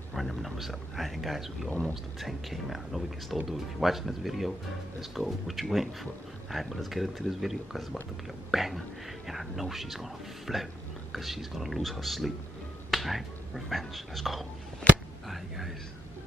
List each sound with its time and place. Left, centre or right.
0.1 s speech: centre
12.9 s finger snapping: centre
13.7 s a man's voice: centre